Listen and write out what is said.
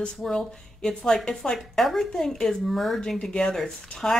This world, it's like everything is merging together. It's time.